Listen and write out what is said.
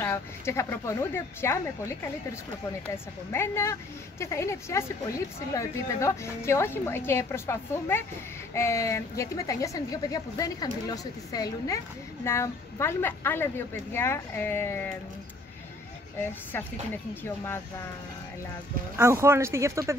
Και θα προπονούνται πια με πολύ καλύτερους προπονητές από μένα και θα είναι πια σε πολύ ψηλό επίπεδο και προσπαθούμε, γιατί μετανιώσαν δύο παιδιά που δεν είχαν δηλώσει ότι θέλουν, να βάλουμε άλλα δύο παιδιά σε αυτή την εθνική ομάδα Ελλάδος. Αγχώνεστε γι' αυτό, παιδιά;